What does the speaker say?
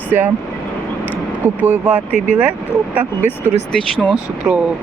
Купувати білет так без туристичного супроводу.